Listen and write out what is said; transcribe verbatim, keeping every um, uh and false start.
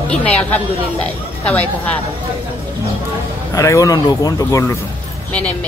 Innay alhamdulillahi, taway ko haa ɗon. Aray onon ɗo ko on to golloto? Minen.